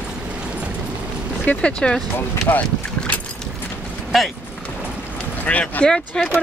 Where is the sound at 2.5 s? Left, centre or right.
Left.